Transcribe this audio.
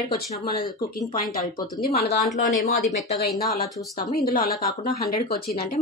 వచ్చినప్పుడు మన cooking point అయిపోతుంది. మన దాంట్లోనేమో అది మెత్తగా అయిందా అలా చూస్తాము. ఇందులో అలా కాకుండా 100కి వచ్చిందంటే.